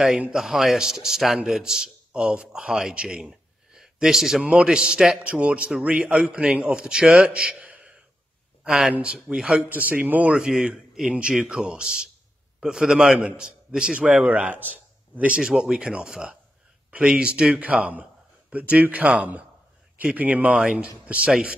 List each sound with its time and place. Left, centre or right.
0.3 s a man's voice: centre
4.4 s a man's voice: centre
5.2 s a man's voice: right
8.6 s a man's voice: centre
9.7 s a man's voice: right
10.6 s a man's voice: centre
14.2 s a man's voice: right